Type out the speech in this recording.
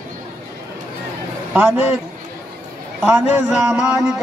A ne zaamaani.